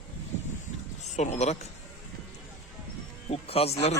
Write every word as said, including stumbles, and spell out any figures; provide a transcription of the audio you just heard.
Son olarak bu kazları.